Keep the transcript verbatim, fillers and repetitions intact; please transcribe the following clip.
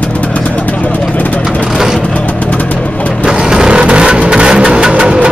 (no speech)